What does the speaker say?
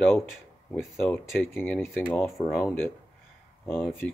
Out without taking anything off around it. If you